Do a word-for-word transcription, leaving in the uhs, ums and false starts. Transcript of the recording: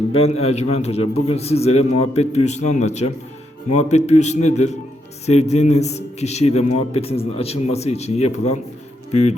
Ben Ercüment Hoca. Bugün sizlere muhabbet büyüsünü anlatacağım. Muhabbet büyüsü nedir? Sevdiğiniz kişiyle muhabbetinizin açılması için yapılan büyüdür.